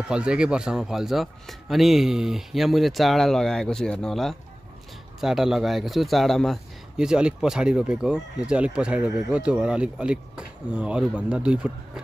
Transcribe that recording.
फल्छ, एकै वर्षमा फल्छ। अनि यहाँ मैले चाडा लगाएको छु, हेर्नु होला, चाडा लगाएको छु। चाडामा यो चाहिँ अलिक पछाडि रोपेको हो, यो चाहिँ अलिक पछाडि रोपेको हो, त्यो भएर अलिक अरूभन्दा 2 फुट।